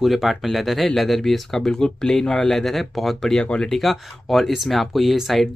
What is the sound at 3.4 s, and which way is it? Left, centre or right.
Speech, left.